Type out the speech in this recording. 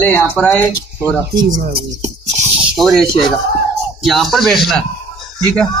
यहाँ पर आए और ऐसे आएगा, यहाँ पर बैठना है, ठीक है।